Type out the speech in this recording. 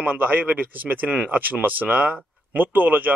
Zamanda hayırlı bir kısmetinin açılmasına, mutlu olacağına.